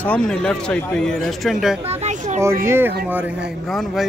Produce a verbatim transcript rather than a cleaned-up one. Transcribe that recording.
सामने left side पे ये रेस्टोरेंट है और ये हमारे हैं इमरान भाई।